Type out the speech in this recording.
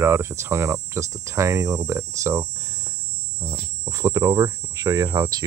Out if it's hung up just a tiny little bit. So we'll flip it over. I'll show you how to